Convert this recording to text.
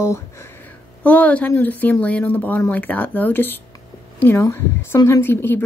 A lot of the time you'll just see him laying on the bottom like that, though. Just, you know, sometimes he